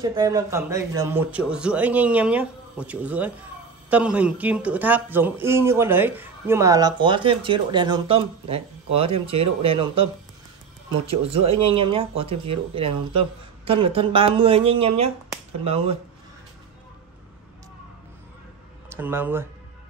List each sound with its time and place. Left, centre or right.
0.0 s a man's voice: centre
11.1 s a man's voice: centre
18.9 s speech: centre